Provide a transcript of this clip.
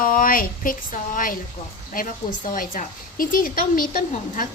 อย พริกซอย แล้วก็ใบมะกรูดซอยเจ้า จริงๆ จะต้องมีต้นหอมผัก